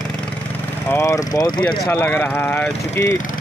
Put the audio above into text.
और बहुत ही अच्छा लग रहा है, चूँकि।